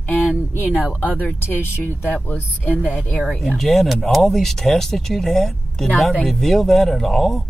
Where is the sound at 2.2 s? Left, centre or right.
Left.